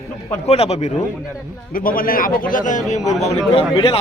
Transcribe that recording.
పట్టుకోండి అబ్బా. మీరు మమ్మల్ని ఆపకూడదు, మీరు మమ్మల్ని మీడియాలో.